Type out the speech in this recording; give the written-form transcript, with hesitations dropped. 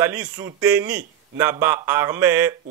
Soutenu na baarmée.